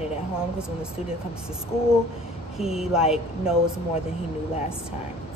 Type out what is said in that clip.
It at home, because when the student comes to school, he like knows more than he knew last time.